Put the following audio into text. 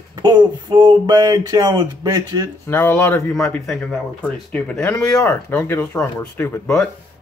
Full bag challenge, bitches. Now, a lot of you might be thinking that we're pretty stupid, and we are. Don't get us wrong, we're stupid, but...